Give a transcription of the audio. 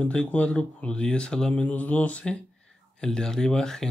54 por 10 a la menos 12, el de arriba G.